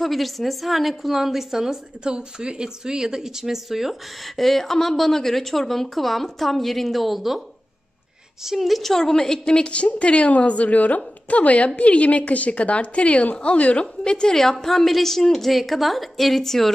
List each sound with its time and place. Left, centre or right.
0.0 s a woman's voice: centre
2.0 s speech: right
4.4 s a woman's voice: centre
8.5 s a woman's voice: centre; by 13.8 s left
14.0 s a woman's voice: centre